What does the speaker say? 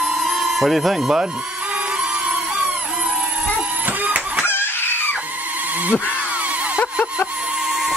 What do you think, bud?